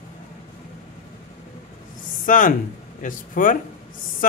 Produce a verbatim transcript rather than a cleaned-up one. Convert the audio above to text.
Sun. S for sun.